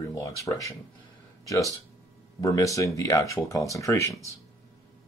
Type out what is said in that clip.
Law expression. Just we're missing the actual concentrations.